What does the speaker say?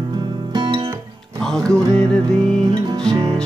আগুনের দিন শেষ।